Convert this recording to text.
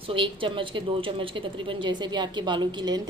सो 1 चम्मच के 2 चम्मच के तकरीबन जैसे भी आपके बालों की लेंथ।